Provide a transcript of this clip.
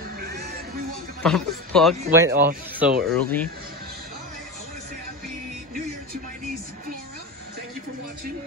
Papa's clock went off so early. All right, I want to say Happy New Year to my niece, Flora. Thank you for watching.